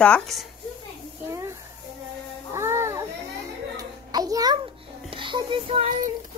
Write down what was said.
Socks? Yeah. I can put this on.